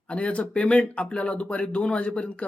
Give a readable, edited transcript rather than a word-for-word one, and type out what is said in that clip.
आणि याचं पेमेंट आपल्याला दुपारी 2 वाजेपर्यंत.